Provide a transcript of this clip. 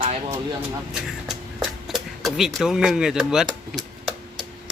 ายบ่เอาเรื่องครับ พริกถุงหนึ่งเลยจนเบิด